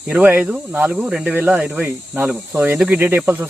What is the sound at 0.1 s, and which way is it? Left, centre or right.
Speech, right.